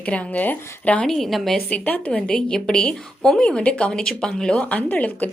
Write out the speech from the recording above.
நினைக்கிறாங்க. ராணி நம்ம சித்தார்த் வந்து எப்படி பொம்மையை வந்து கவனிச்சுப்பாங்களோ அந்த அளவுக்கு.